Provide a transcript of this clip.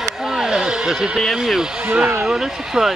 Oh, ja, där sitter MU. Ja, det är så.